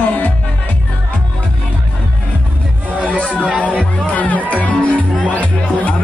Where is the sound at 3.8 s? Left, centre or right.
Left.